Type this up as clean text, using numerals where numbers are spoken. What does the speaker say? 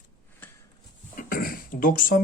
90.